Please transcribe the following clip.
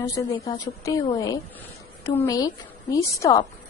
उसे देखा छुपते हुए, to make me stop.